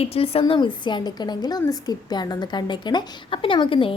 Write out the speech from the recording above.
Details ഒന്നും miss ചെയ്യാണ്ടിരിക്കണമെങ്കിൽ ഒന്ന് skip ചെയ്യാണ്ടൊന്ന് കണ്ടേക്കണേ. അപ്പം നമുക്ക്